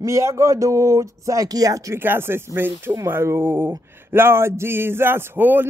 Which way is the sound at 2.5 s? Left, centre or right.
Right.